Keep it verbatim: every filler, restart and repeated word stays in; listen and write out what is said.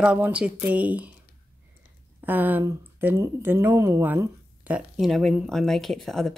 I wanted the, um, the, the normal one that, you know, when I make it for other